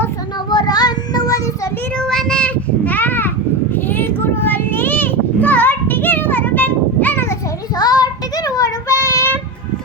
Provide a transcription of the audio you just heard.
ವರನ್ನು ಒಲಿಸಲಿರುವನೆ. ಶ್ರೀ ಗುರುವಲ್ಲಿ ಸೊಟ್ಟಿಗಿರುವರು ನನಗ ಸರಿ ಸೊಟ್ಟಿಗಿರುವರು.